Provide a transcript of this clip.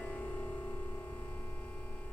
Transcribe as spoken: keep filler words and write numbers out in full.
(no speech)